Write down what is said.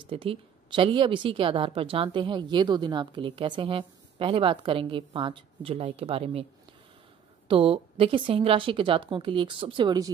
स्थिति। चलिए अब इसी के आधार पर जानते हैं ये 2 दिन आपके लिए कैसे हैं। पहले बात करेंगे 5 जुलाई के बारे में। तो देखिए, सिंह राशि के जातकों के लिए एक सबसे बड़ी चीज।